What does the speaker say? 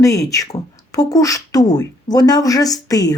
Полуничку, покуштуй, вона вже стигла.